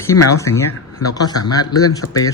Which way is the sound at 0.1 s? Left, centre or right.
Left.